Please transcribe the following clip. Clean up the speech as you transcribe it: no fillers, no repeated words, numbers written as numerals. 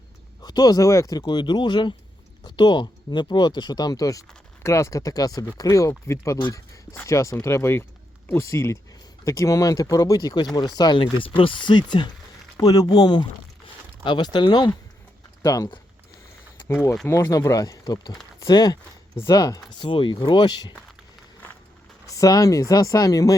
Хто з електрикою друже, хто не проти, що там теж краска така собі, крила відпадуть з часом, треба їх усилити. Такі моменти поробити, якось може сальник десь проситься по-любому. А в остальном танк. Вот, можна брати. Тобто це за свої гроші. Самі, за самі.